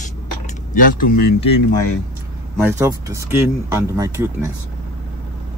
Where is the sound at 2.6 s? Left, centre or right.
Centre.